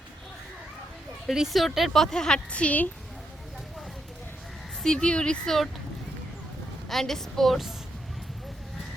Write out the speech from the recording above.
রিসোর্টের পথে হাঁটছি, Sea View Resort and Sports.